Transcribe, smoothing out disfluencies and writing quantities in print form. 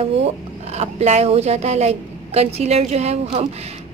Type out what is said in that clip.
वो अप्लाई हो जाता है। लाइक कंसीलर जो है वो हम